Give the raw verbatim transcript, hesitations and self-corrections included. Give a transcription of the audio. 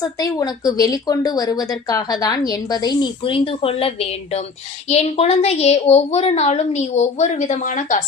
உனக்கு வெளிக்கொண்டு வருவதற்காக தான் என்பதை நீ புரிந்து கொள்ள வேண்டும். என் குழந்தையே, ஒவ்வொரு நாளும் நீ ஒவ்வொரு விதமான கஷ்ட.